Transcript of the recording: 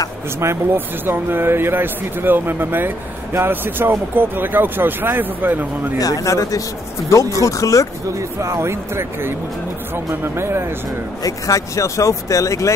Dus mijn belofte is dan, je reist virtueel met me mee. Ja, dat zit zo in mijn kop dat ik ook zou schrijven op een of andere manier. Ja, nou dat is verdomd goed gelukt. Ik wil je het verhaal intrekken. Je moet gewoon met me meereizen. Ik ga het je zelf zo vertellen. Ik